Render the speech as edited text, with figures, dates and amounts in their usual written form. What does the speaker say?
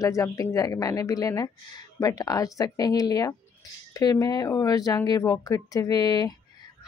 Jumping Jack मैंने भी लेना है, बट आज तक नहीं लिया। फिर मैं और जहांगीर वॉक करते हुए।